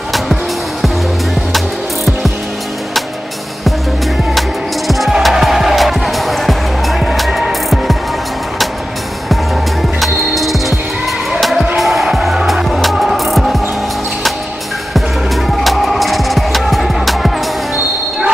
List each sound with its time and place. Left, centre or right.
4.4 s music: centre
9.3 s music: centre
11.7 s music: centre
15.5 s music: centre